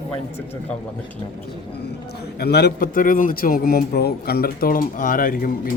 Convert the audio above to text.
Mind set വന്നിട്ടില്ല. എന്നാലും ഇപ്പോഴത്തെ ഒരു ഇത് വെച്ച് നോക്കുമ്പോൾ ബ്രോ കണ്ടിടത്തോളം ആരായിരിക്കും?